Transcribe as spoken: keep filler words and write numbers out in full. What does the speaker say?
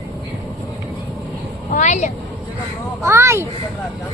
Oil. Oil.